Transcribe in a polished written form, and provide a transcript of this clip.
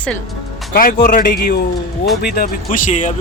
काय को रडेगी वो? वो भी तो अभी खुश है अभी.